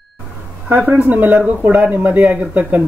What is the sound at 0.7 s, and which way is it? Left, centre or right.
Speech, right.